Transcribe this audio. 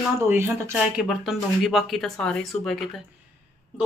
ना धोए हैं तो चाय के बर्तन धोऊंगी, बाकी तो सारे सुबह के तो।